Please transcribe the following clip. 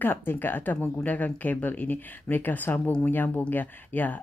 Tingkat atas menggunakan kabel ini. Mereka sambung menyambung ya. Ya.